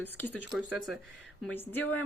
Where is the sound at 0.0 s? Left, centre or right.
Centre.